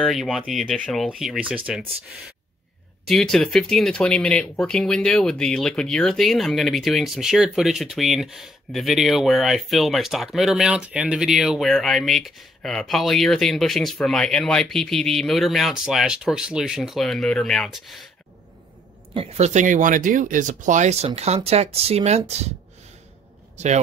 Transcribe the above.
You want the additional heat resistance. Due to the 15 to 20 minute working window with the liquid urethane, I'm going to be doing some shared footage between the video where I fill my stock motor mount and the video where I make polyurethane bushings for my NYPPD motor mount slash Torque Solution clone motor mount. All right, first thing we want to do is apply some contact cement. So